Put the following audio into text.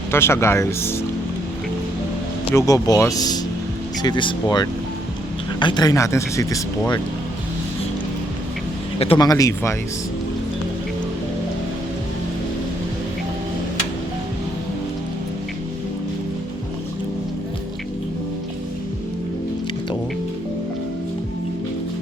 Ito siya, guys. Hugo Boss City Sport. Ay, try natin sa City Sport. Ito mga Levi's. Ito oh.